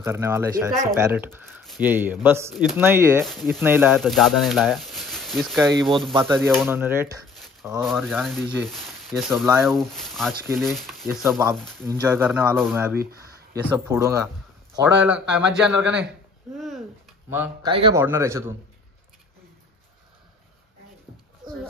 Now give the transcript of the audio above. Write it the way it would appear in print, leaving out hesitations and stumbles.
करने वाला है शायद से पैरेट। यही है, बस इतना ही है, इतना ही लाया था, ज़्यादा नहीं लाया। इसका ही बहुत बता दिया उन्होंने रेट। और जाने दीजिए, ये सब लाया हूँ आज के लिए, ये सब आप इंजॉय करने वाला हूँ मैं अभी। ये सब फोडूंगा। फोडायला काय मज्जा येणार का नाही? मग काय काय फोडणार याच्यातून?